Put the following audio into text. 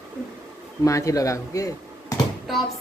माथि लगाएको के? टप्स।